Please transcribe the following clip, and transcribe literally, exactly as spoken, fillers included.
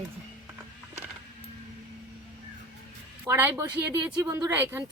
কড়াই বসিয়ে দিয়েছি বন্ধুরা, এখান।